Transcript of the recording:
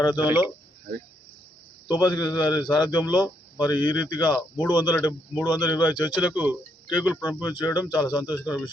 సారథ్యంలో, తోపాసి గారి సారథ్యంలో మరి ఈ రీతిగా 320 చర్చిలకు కేకులు పంపిణీ చేయడం చాలా సంతోషకర విషయం.